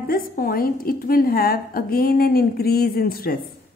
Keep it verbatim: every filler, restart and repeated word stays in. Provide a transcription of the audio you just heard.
At this point it will have again an increase in stress.